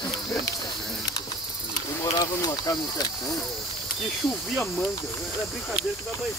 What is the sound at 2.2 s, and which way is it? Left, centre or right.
Speech, left.